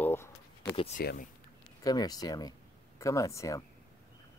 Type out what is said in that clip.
Look at Sammy. Come here, Sammy. Come on, Sam.